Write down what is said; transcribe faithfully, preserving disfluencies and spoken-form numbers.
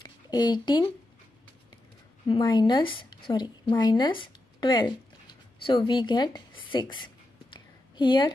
eighteen minus sorry minus twelve, so we get six. Here.